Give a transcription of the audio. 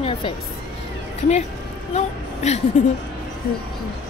Your face. Come here. No.